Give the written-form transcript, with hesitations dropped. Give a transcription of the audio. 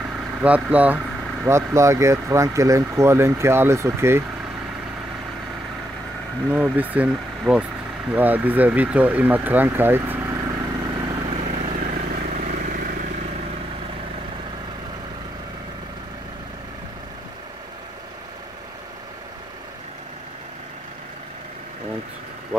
Radlager, Trankgelenk, Querlenker, alles okay. Nur ein bisschen Rost. War dieser Vito immer Krankheit. Und